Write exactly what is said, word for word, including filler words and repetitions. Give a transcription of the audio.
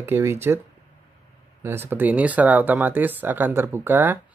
Widget. Nah, seperti ini secara otomatis akan terbuka.